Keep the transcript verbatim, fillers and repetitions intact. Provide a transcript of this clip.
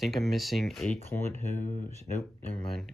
Think I'm missing a coolant hose. Nope, never mind.